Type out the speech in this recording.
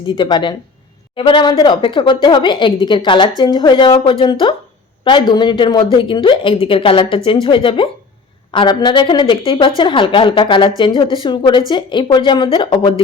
দিতে পারেন। এবার আমাদের অপেক্ষা করতে হবে একদিকের কালার চেঞ্জ হয়ে যাওয়া পর্যন্ত। প্রায় 2 মিনিটের মধ্যেই কিন্তু একদিকের কালারটা চেঞ্জ হয়ে যাবে। আর আপনারা এখানে দেখতেই পাচ্ছেন হালকা হালকা কালার চেঞ্জ হতে শুরু করেছে। এই পর্যায়ে আমাদের অপর দিক